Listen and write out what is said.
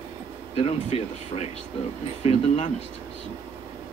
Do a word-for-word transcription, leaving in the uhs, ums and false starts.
They don't fear the Freys, though. They fear the Lannisters.